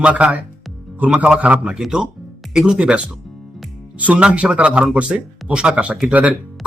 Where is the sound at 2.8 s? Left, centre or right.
Right.